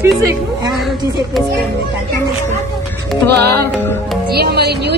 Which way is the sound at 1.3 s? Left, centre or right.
Centre.